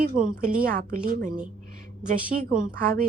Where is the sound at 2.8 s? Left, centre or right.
Right.